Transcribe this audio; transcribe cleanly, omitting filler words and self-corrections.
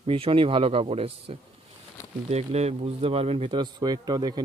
ভীষণই ভালো কাপড় এসছে, দেখলে বুঝতে পারবেন। ভেতরে সোয়েটটাও দেখে।